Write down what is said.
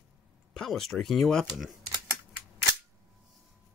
Power stroking your weapon.